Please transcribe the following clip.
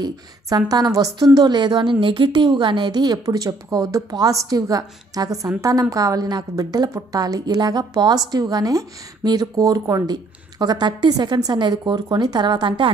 సంతానం వస్తుందో లేదో అని నెగిటివ్గా అనేది ఎప్పుడు చెప్పుకోవద్దు. పాజిటివ్గా నాకు సంతానం కావాలి, నాకు బిడ్డలు పుట్టాలి, ఇలాగా పాజిటివ్గానే మీరు కోరుకోండి. ఒక 30 సెకండ్స్ అనేది కోరుకొని తర్వాత అంటే.